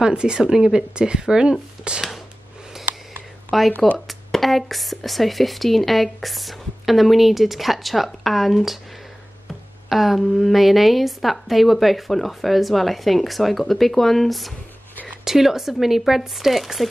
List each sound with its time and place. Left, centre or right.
0.0 s speech: right
3.5 s speech: centre
9.8 s speech: centre
15.2 s speech: centre